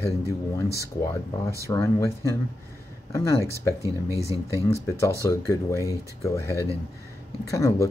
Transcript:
Ahead and do one squad boss run with him. I'm not expecting amazing things, but it's also a good way to go ahead and kind of look.